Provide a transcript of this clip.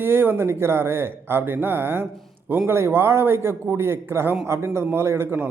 வந்து நிற்கிறாரே அப்படின்னா உங்களை வாழ வைக்கக்கூடிய கிரகம் அப்படின்றது முதல்ல எடுக்கணும்.